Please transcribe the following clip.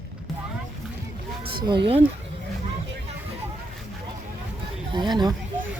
So, yun. Ayan, oh.